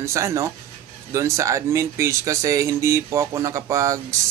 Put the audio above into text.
Sa ano, doon sa admin page kasi hindi po ako nakapag